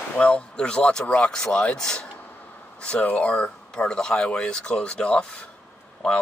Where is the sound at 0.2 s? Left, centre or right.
Centre.